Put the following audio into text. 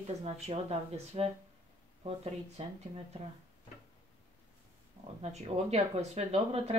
Znači odavde sve po 3 cm. Znači ovdje ako je sve dobro treba.